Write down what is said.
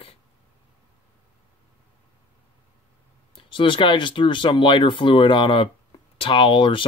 So this guy just threw some lighter fluid on a towel or something.